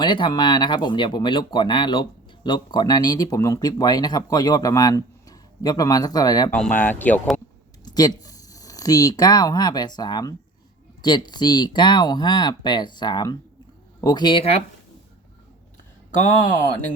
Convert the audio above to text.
ไม่ได้ทำมานะครับผมเดี๋ยวผมไปลบก่อนนะลบก่อนหน้านี้ที่ผมลงคลิปไว้นะครับ ก็ยอดประมาณสักเท่าไหร่นะครับเอามาเกี่ยวข้อง 749583 749583 โอเคครับ ก็